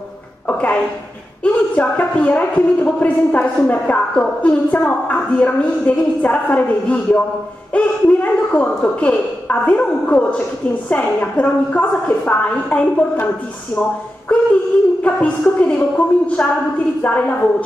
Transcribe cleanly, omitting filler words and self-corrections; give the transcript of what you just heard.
Ok? Inizio a capire che mi devo presentare sul mercato, iniziano a dirmi devi iniziare a fare dei video e mi rendo conto che avere un coach che ti insegna per ogni cosa che fai è importantissimo. Quindi capisco che devo cominciare ad utilizzare la voce.